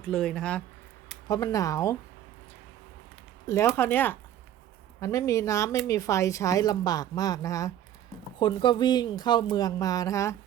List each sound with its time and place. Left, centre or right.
0.0 s speech: centre
1.3 s speech: centre
3.4 s speech: centre